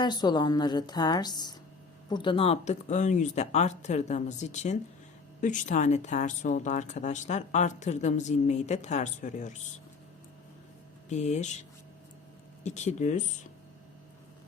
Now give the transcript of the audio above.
Ters olanları ters. Burada ne yaptık? Ön yüzde arttırdığımız için 3 tane ters oldu arkadaşlar. Arttırdığımız ilmeği de ters örüyoruz. 1, 2 düz.